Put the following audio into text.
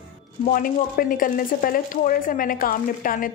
Morning walk पे निकलने से पहले थोड़े से मैंने काम निपटाने।